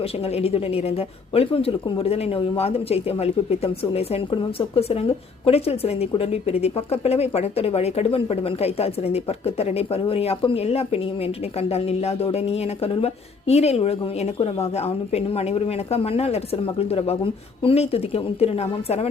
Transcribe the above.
விஷங்கள் எளிதுடன் இறங்க ஒளிப்பும் சுழுக்கும் ஒருதலை நோயும் வாதம் சைத்தியம் வலிப்பு பித்தம் சூளை சன் குடும்பம் சொக்கு சிறங்கு குடைச்சல் சிறந்தி குடல்வி பெருதி பக்கப்பிளவை படத்தொடை வழை கடுவன் படுவன் கைத்தால் சிறந்தி பற்கு தரணை பருவரை அப்பம் எல்லா பிணியும் என்றனை கண்டால் நில்லாதோட நீ என கருள்வாய். ஈரேல் உலகும் எனக்குறவாக ஆணும் பெண்ணும் அனைவரும் எனக்கா மன்னால் அரசரும் மகிழ்ந்துறவாகும். உன்னை துதிக்க உன் திருநாமம் சரவண.